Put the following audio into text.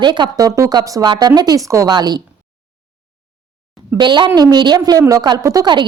అదే కప్తో 2 కప్స్ వాటర్ని తీసుకోవాలి. బెల్లాన్ని మీడియం ఫ్లేమ్లో కలుపుతూ.